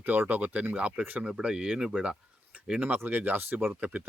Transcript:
ಹೊರಟೋಗುತ್ತೆ. ನಿಮ್ಗೆ ಆಪ್ರೇಷನ್ ಬೇಡ, ಏನೂ ಬೇಡ. ಹೆಣ್ಣು ಮಕ್ಕಳಿಗೆ ಜಾಸ್ತಿ ಬರುತ್ತೆ ಪಿತ್ತ.